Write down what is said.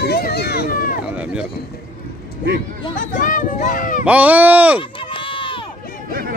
A la mierda. ¡Vamos!